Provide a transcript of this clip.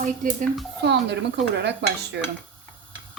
Ekledim. Soğanlarımı kavurarak başlıyorum.